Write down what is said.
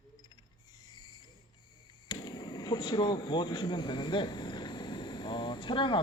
토치로 구워주시면 되는데 차량.